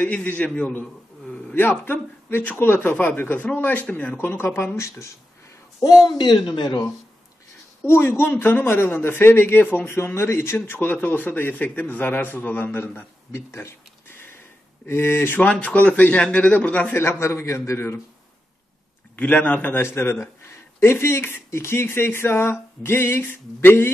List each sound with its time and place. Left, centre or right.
0.0 s a man's voice: left
1.5 s a man's voice: left
4.4 s speech: left
6.0 s speech: left
7.8 s speech: left
9.8 s speech: left
15.4 s a man's voice: left
16.9 s speech: left
19.1 s a man's voice: left
19.8 s speech: left